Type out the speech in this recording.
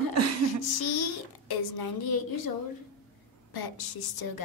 She is 98 years old, but she's still got.